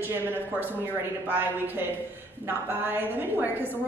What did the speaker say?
Gym, and of course when we were ready to buy, we could not buy them anywhere because the world